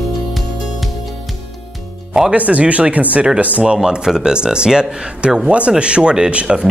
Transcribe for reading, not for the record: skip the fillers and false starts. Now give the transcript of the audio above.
August is usually considered a slow month for the business, yet there wasn't a shortage of